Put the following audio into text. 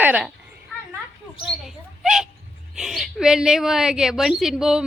બેન એમાં કે બંસીન બહુ.